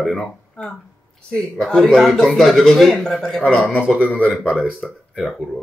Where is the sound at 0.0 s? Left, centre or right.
Centre.